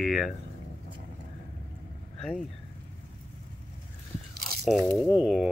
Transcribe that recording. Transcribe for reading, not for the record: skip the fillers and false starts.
Hi. Oh.